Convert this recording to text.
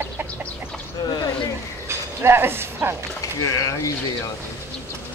That was funny. Yeah, easy.